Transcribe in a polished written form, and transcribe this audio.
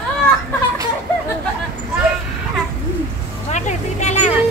वाटे दुईटाला।